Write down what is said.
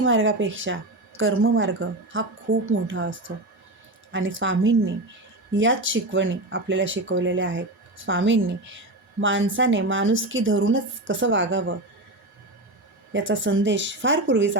मार्गापेक्षा कर्ममार्ग हा खूप मोठा असतो आणि स्वामींनी याच शिकवणी आपल्याला शिकवलेल्या आहेत. स्वामींनी माणसाने माणुसकी धरूनच कसं वागावं याचा संदेश फार पूर्वीच.